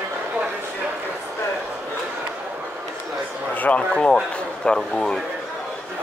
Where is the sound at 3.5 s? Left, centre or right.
Left.